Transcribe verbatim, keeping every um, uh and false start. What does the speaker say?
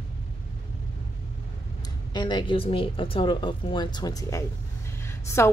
And that gives me a total of one twenty-eight. So